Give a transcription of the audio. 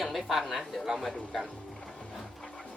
ยังไม่ฟังนะ เดี๋ยวเรามาดูกัน